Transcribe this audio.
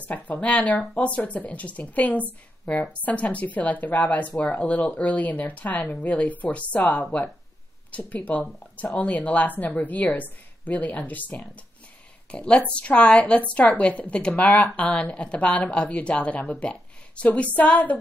Respectful manner, all sorts of interesting things where sometimes you feel like the rabbis were a little early in their time and really foresaw what took people to only in the last number of years really understand. Okay, let's start with the Gemara on at the bottom of Yudalet Amud Bet. So we saw the